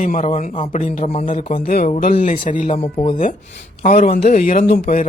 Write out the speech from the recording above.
மறவன் அப்படின்ற மன்னருக்கு வந்து உடல்நிலை சரியில்லாமல் போகுது. அவர் வந்து இறந்தும் போயிடுறாரு.